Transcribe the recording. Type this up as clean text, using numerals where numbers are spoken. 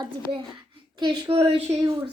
Hadi be. Keşke öyle şeyi vursa.